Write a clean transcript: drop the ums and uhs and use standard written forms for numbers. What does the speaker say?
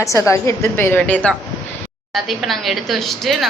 அதாக்கி எடுத்துகிட்டு போயிட வேண்டியதுதான். அதை இப்போ நாங்கள் எடுத்து வச்சுட்டு.